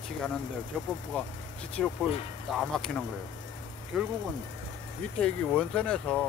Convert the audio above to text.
하는데 제어펌프가 스티로폴 다 막히는 거예요. 결국은 밑에 여기 원선에서.